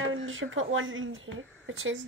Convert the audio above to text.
You should put one in here, which is